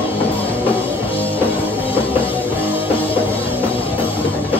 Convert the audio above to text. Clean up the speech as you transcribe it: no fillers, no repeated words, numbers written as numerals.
(no speech)